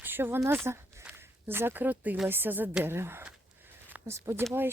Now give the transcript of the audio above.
Що вона закрутилася за дерево. Сподіваюся,